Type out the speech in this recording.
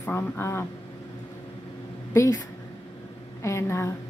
From beef and